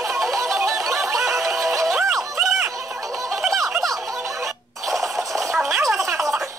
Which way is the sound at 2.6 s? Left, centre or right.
Right.